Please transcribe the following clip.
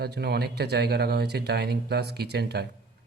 তার জন্য অনেকটা জায়গা রাখা হয়েছে ডাইনিং প্লাস কিচেনটায়।